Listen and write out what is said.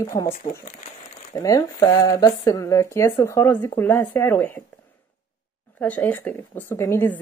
ب15. تمام. فبس الأكياس الخرز دي كلها سعر واحد، مفيهاش اي اختلاف. بصوا جميل إزاي.